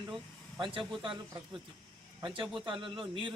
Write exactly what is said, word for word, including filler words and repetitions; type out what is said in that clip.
పంచభూతాలు ప్రకృతి, పంచభూతాలలో నీరు.